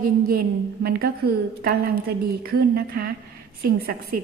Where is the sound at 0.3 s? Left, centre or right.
Right.